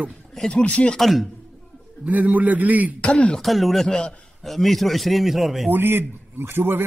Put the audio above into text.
حيت كل شيء قل. بنادم ولا قليل. قل ولات متر و20 متر و40. وليد مكتوبة.